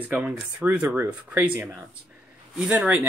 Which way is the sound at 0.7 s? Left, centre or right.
Right.